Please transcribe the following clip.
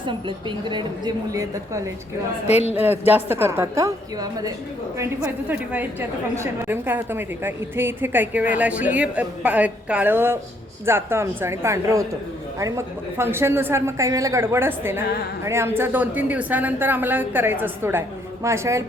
संपलेत pink red जे मुली येतात कॉलेज किंवा असं. ते जास्त करतात का? किंवा मध्ये 25 to 35च्या आता फंक्शन. प्रॉब्लेम काय होतं माहिती आहे का, इथे इथे काही काही वेळेला अशी काळं जातं आमचं आणि पांढरं होतं आणि मग फंक्शननुसार मग काही वेळेला गडबड असते ना आणि आमचा 2-3 दिवसानंतर आम्हाला करायचं असतो डाय, मग अशा वेळेला.